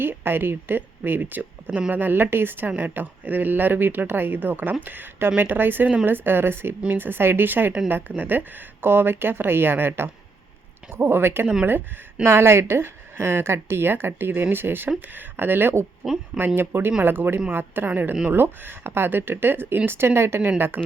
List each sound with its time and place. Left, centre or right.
0.0 s a woman's voice: right